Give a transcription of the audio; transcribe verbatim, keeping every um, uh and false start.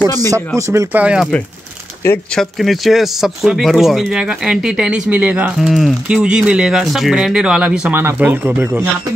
सब कुछ मिलता है यहाँ पे, एक छत के नीचे सब कुछ भरा हुआ मिल जाएगा। एंटी टेनिस मिलेगा, क्यूजी मिलेगा, सब ब्रांडेड वाला भी सामान आपको बिल्कुल बिल्कुल यहाँ पे।